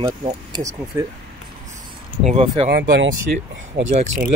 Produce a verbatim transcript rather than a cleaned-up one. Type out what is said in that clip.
Maintenant, qu'est-ce qu'on fait? On va faire un balancier en direction de